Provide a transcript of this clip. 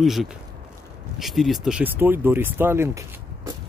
Выжиг 406 дорестайлинг.